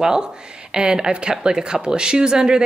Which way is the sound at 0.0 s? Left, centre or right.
Centre.